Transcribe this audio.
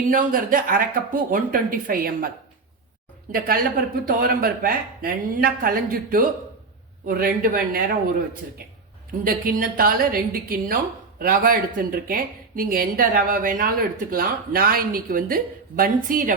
கிண்ணங்கிறது அரை cup 125 ml. இந்த கடலைப்பருப்பு துவரம்பருப்பை நல்லா களைஞ்சிட்டு ஒரு 2 மணி நேரம் ஊற வச்சுருக்கேன். இந்த கிண்ணத்தால் 2 கிண்ணம் ரவை எடுத்துட்டுருக்கேன். நீங்கள் எந்த ரவை வேணாலும் எடுத்துக்கலாம். நான் இன்னைக்கு வந்து பன்சி ரவை.